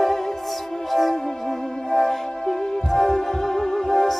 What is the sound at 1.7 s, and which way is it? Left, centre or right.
Music, left.